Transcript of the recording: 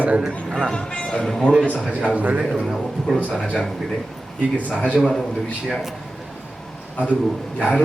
ಆಗೋಗಿದೆ. ಅದನ್ನು ನೋಡೋದು ಸಹಜ ಆಗೋಗಿದೆ, ಅದನ್ನು ಒಪ್ಪಿಕೊಳ್ಳೋದು ಸಹಜ ಆಗೋಗಿದೆ. ಹೀಗೆ ಸಹಜವಾದ ಒಂದು ವಿಷಯ ಅದು ಯಾರು.